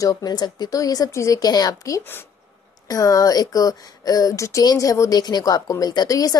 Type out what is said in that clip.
Job मिल सकती है। तो ये सब चीज़ें क्या है आपकी एक जो चेंज है वो देखने को आपको मिलता है। तो ये सब।